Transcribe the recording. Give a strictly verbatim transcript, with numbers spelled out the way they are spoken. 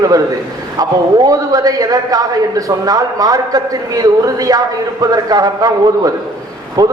வருது. அப்போ ஓதுவதை எதற்காக என்று சொன்னால் மார்க்கத்தின் மீது உறுதியாக இருப்பதற்காகத்தான் ஓதுவது. பொது.